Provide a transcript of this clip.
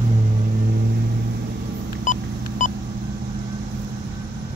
(no speech)